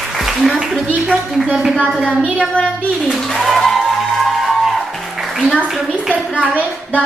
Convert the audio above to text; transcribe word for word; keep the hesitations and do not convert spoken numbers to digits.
Il nostro Deacon interpretato da Miriam Morandini. Il nostro mister Craven da